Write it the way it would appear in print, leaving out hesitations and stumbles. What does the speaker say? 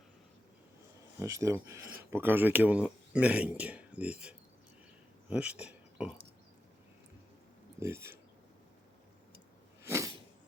Бачите, я вам покажу, яке воно м'ягеньке. Дивіться. Бачите? О. Дивіться.